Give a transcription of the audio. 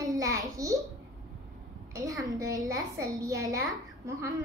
अल्लाही अल्हम्दुलिल्लाह सल्ली अला मुहम्मद।